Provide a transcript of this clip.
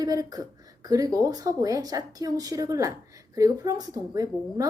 베르크, 그리고 서부의 샤티용 슈르글란, 그리고 프랑스 동부의 몽런